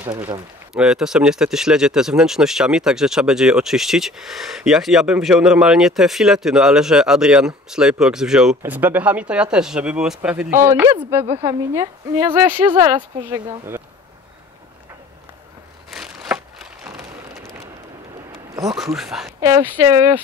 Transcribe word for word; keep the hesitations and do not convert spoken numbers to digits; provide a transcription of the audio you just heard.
E, To są niestety śledzie te z wnętrznościami, także trzeba będzie je oczyścić. Ja, ja bym wziął normalnie te filety, no ale że Adrian Slayprox wziął z bebechami, to ja też, żeby było sprawiedliwie. O, nie z bebechami, nie? Nie, to ja się zaraz pożygam. O kurwa. Ja już się już.